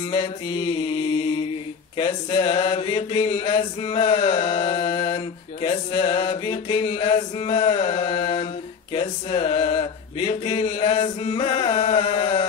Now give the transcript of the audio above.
أمتي كسابق الأزمان، كسابق الأزمان، كسابق الأزمان.